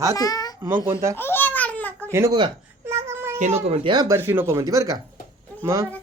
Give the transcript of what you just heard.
हा तू मग कोणता? हे नको का? हे नको म्हणते. हा, बर्फी नको म्हणते बरं का मग.